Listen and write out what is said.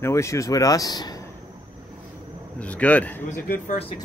No issues with us. This was good. It was a good first experience.